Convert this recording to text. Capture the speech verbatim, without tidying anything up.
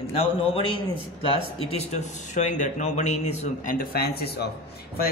Now nobody in his class, it is to showing that nobody in his room and the fans is off. For